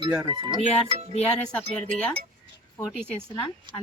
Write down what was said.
BRS అభ్యర్థిగా పోటీ చేస్తున్నా.